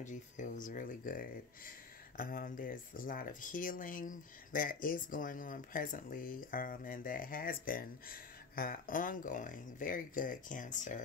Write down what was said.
Energy feels really good. There's a lot of healing that is going on presently, and that has been ongoing. Very good, Cancer.